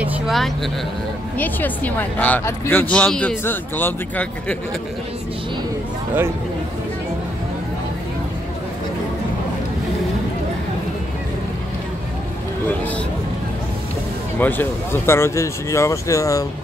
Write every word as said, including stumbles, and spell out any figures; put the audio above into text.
Нечего, нечего снимать. А, отключи. Главное, главное как. Ай. Мы вообще за второй день еще не обошли.